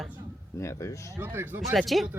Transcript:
Nie, to już. Już leci?